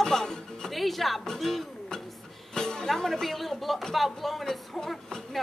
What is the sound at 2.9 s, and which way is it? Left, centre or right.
A man's voice, centre.